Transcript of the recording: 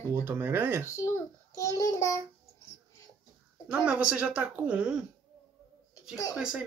O outro Homem-Aranha? Sim, aquele lá. Não, mas você já tá com um. Fica com esse aí.